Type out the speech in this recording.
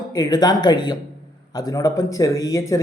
എഴുതാൻ കഴിയും. അതിനോടൊപ്പം ചെറിയ ചെറിയ.